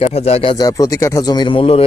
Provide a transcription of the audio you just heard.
কাঠা জায়গা, যা প্রতি কাঠা জমির মূল্য।